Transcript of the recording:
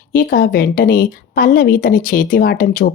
ఇక వెంటనే పల్లవి తన చేతివాటం.